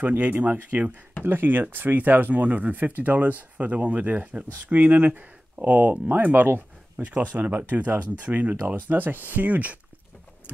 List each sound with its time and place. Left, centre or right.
0.0 s speech: right
1.2 s speech: right